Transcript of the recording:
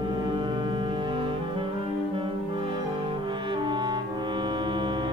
(no speech)